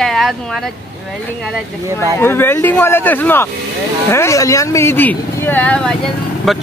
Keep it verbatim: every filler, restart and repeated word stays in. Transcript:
यार तुम्हारा वेल्डिंग वाला चश्मा, वेल्डिंग वाला चश्मा है अलियान में ही थी।